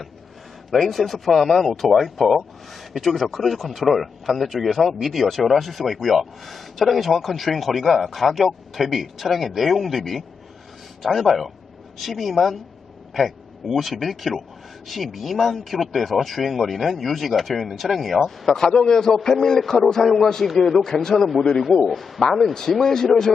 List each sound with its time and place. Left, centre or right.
0.7 s speech: centre
18.4 s speech: centre
18.7 s a man's voice: left
18.9 s speech: centre
21.8 s speech: centre